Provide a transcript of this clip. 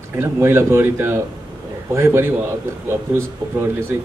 होइन, महिला प्रहरी त्यहाँ भए पनि उहाँ अर्को पुरुष प्रहरीले चाहिँ।